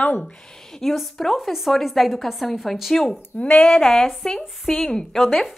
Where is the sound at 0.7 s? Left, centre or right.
Centre.